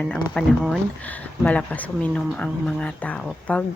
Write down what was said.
Ang panahon, malakas uminom ang mga tao. Pag